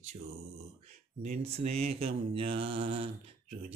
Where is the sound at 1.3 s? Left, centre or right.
Right.